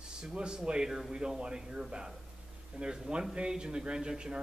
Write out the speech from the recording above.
Sue us later, we don't want to hear about it. And there's one page in the Grand Junction.